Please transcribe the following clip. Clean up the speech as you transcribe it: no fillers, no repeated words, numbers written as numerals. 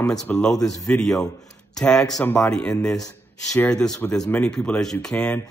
Comments below this video, tag somebody in this, share this with as many people as you can.